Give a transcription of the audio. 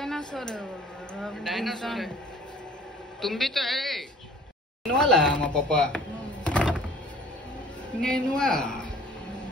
Dinosaur है वो। Dinosaur है। तुम भी तो है। नेनुआ ला मा पप्पा। नेनुआ।